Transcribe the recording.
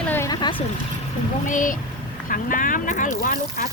เลยนะคะสุ่มลงในถังน้ำนะคะ หรือว่าลูกค้า